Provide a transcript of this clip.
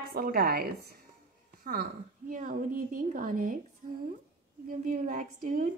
Little guys. Huh. Yeah, what do you think, Onyx? Huh? You gonna be relaxed, dude?